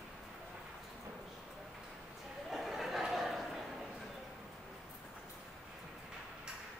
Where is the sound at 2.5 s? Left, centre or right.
Centre.